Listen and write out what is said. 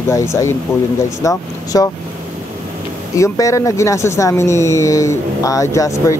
Guys. Ayun po yun guys, no? So, yung pera na ginastos namin ni Jasper.